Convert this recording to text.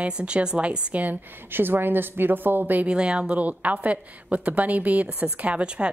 And she has light skin. She's wearing this beautiful Babyland little outfit with the bunny bee that says Cabbage Patch.